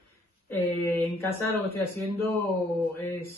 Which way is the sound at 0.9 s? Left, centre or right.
Centre.